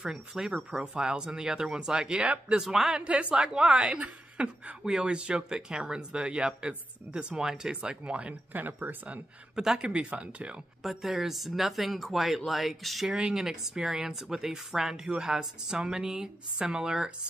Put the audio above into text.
Flavor profiles, and the other one's like, yep, this wine tastes like wine. We always joke that Cameron's the yep, it's this wine tastes like wine kind of person, but that can be fun too. But there's nothing quite like sharing an experience with a friend who has so many similar